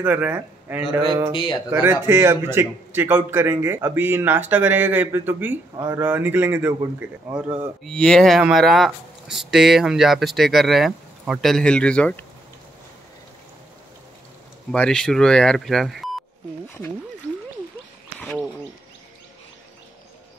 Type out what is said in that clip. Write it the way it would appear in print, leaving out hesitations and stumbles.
कर रहे हैं एंड कर रहे थे, अभी चेकआउट करेंगे, अभी नाश्ता करेंगे कहीं पे तो भी और निकलेंगे देवकुंड के लिए। और ये है हमारा स्टे, हम जहाँ पे स्टे कर रहे हैं, hotel hill resort. बारिश शुरू है यार फिलहाल।